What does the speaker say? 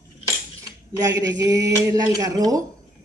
Le agregué el algarrobo.